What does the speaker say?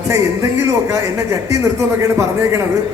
എന്തെങ്കിലുമൊക്കെ എന്നെ ജട്ടി നിർത്തുമെന്നൊക്കെയാണ് പറഞ്ഞേക്കണത്.